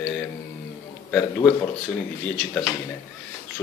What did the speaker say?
Per due porzioni di vie cittadine.